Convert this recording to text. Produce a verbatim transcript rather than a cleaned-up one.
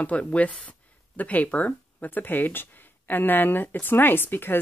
Template with the paper, with the page. And then it's nice because